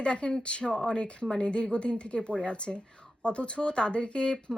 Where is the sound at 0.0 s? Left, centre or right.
Left.